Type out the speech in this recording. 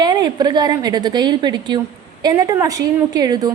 പേന ഇപ്രകാരം ഇടതുകൈയിൽ പിടിക്കൂ. എന്നിട്ട് മഷിയിൽ മുക്കി എഴുതൂ.